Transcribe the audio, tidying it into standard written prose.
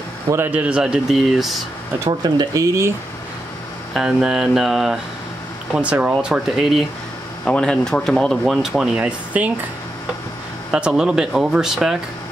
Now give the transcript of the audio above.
What I did is I did these, I torqued them to 80, and then once they were all torqued to 80, I went ahead and torqued them all to 120. I think that's a little bit over spec.